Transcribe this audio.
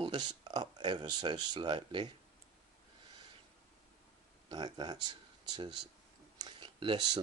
Pull this up ever so slightly, like that, to lessen.